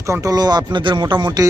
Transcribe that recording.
কন্ট্রোলও আপনাদের মোটামুটি।